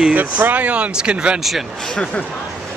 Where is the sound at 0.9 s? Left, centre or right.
Right.